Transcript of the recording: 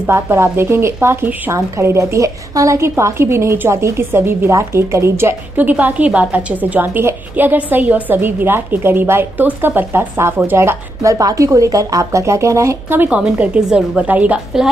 बात पर आप देखेंगे पाखी शांत खड़े रहती है। हालांकि पाखी भी नहीं चाहती कि सभी विराट के करीब जाए, क्योंकि पाखी ये बात अच्छे से जानती है कि अगर सई और सभी विराट के करीब आए तो उसका पत्ता साफ हो जाएगा। वेल, पाखी को लेकर आपका क्या कहना है हमें कमेंट करके जरूर बताइएगा। फिलहाल।